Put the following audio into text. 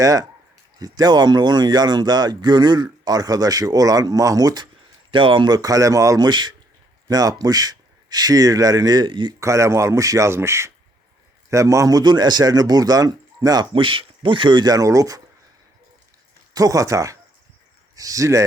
Devamlı onun yanında gönül arkadaşı olan Mahmut devamlı kaleme almış, ne yapmış? Şiirlerini kaleme almış, yazmış. Ve Mahmud'un eserini buradan ne yapmış? Bu köyden olup Tokat'a, Zile'ye.